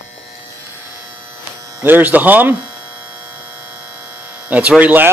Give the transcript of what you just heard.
There's the hum. That's very loud.